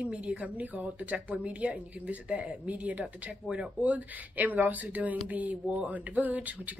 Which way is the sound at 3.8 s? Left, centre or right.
Right.